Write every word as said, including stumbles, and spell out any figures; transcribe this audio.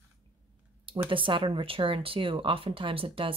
With the Saturn return too, oftentimes it does